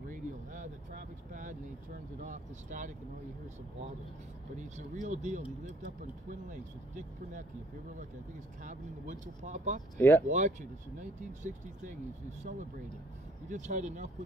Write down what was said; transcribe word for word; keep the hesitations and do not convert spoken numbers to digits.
Radio. Ah, the traffic's bad, and he turns it off, the static, and all you hear is some water. But he's the real deal. He lived up on Twin Lakes with Dick Proenneke. If you ever look, I think his Cabin in the Woods will pop up. Yeah. Watch it. It's a nineteen sixty thing. He's, he's celebrating. He just had enough with.